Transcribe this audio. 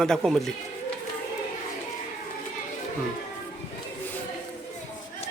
दाखवा मधली.